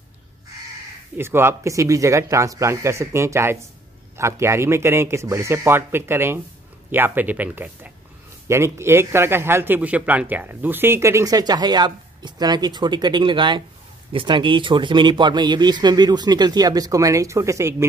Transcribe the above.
इसको आप किसी भी जगह ट्रांसप्लांट कर सकते हैं, चाहे आप क्यारी में करें, किसी बड़े से पॉट पे करें, ये आप पे डिपेंड करता है। यानी एक तरह का healthy bushy plant तैयार है। दूसरी कटिंग से चाहे आप इस तरह की छोटी कटिंग लगाएं, जिस तरह की छोटे से मिनी पॉट में, ये भी इसमें भी रूट्स निकलती है। अब इसको मैंने छोटे से एक मिनी